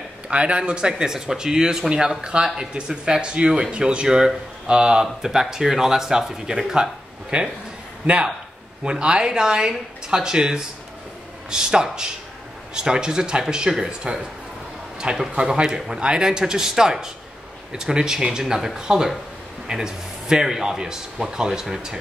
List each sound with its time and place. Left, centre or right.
0.3 s speech: right
8.8 s speech: centre
15.3 s speech: centre